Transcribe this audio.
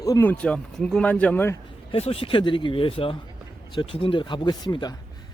의문점, 궁금한 점을 해소시켜 드리기 위해서 저 두 군데를 가보겠습니다.